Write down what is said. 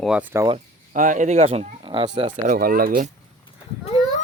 Watch tower. হ্যাঁ, এদিকে আসুন, আস্তে আস্তে আরও ভালো লাগবে।